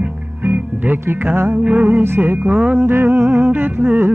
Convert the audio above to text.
ደቂቃ ወይ ሴኮንድ እንዴት?